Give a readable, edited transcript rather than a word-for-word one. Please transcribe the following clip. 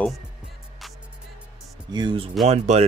Use one bud.